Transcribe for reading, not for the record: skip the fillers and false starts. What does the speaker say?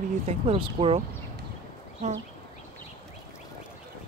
Do you think, little squirrel? Huh?